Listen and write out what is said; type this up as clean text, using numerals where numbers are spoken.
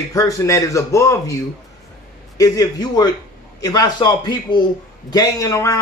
Person that is above you is if I saw people ganging around.